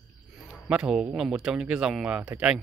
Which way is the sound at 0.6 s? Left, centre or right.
Centre.